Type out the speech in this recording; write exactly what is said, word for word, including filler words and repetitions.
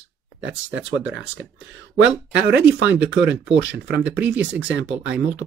That's, that's what they're asking. Well, I already find the current portion. From the previous example, I multiplied.